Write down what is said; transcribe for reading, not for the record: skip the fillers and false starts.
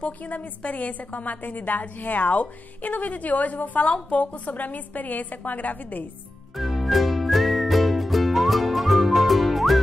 Pouquinho da minha experiência com a maternidade real e no vídeo de hoje eu vou falar um pouco sobre a minha experiência com a gravidez.